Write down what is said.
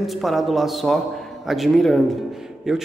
Parado lá só admirando. Eu